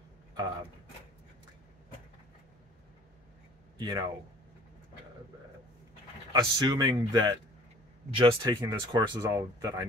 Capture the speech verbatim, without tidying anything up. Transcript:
Um, you know, assuming that just taking this course is all that I